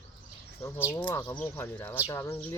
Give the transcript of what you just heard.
หนองหัวงัวกับหมู่เขานี่แหละว่าแต่ว่ามัน